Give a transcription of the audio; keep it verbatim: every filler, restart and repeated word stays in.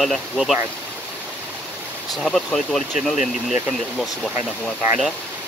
Wa ba'd. Sahabat Khalid Walid Channel yang dimuliakan oleh Allah Subhanahu wa taala.